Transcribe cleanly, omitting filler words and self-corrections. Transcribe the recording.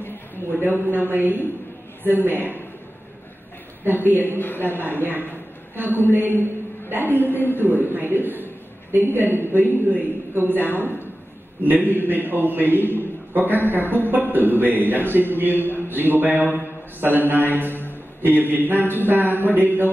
Mùa đông năm ấy, dâng mẹ. Đặc biệt là bản nhạc Cao Cung Lên đã đưa tên tuổi Hoài Đức đến gần với người Công giáo. Nếu như bên Âu Mỹ có các ca khúc bất tử về Giáng sinh như Jingle Bell, Silent Night, thì ở Việt Nam chúng ta có đêm đông.